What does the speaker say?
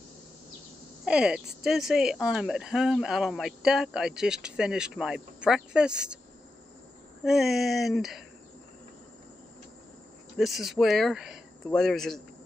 Hey, it's Dizzy. I'm at home out on my deck. I just finished my breakfast. And this is where the weather is.